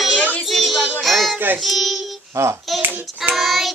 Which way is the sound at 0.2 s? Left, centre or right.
Left.